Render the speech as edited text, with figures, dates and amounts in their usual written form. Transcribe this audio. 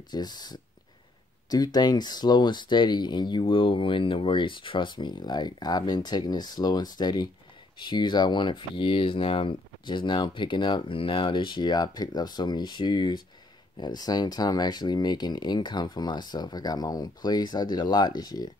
Just do things slow and steady and you will win the race, trust me. Like, I've been taking this slow and steady. Shoes I wanted for years now, I'm just now picking up, and now this year I picked up so many shoes. At the same time, actually making income for myself. I got my own place. I did a lot this year.